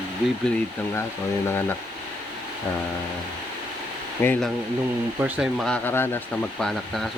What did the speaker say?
Mag-breed ng aso, yung nanganak. Ngayon lang, nung first time makakaranas na magpaanak ng aso.